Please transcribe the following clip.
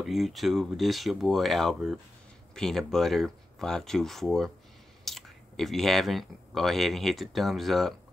YouTube? This your boy Albert Peanut Butter 524. If you haven't, go ahead and hit the thumbs up.